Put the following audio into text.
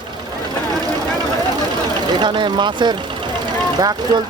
এখানে মাছের ডাক চলছে।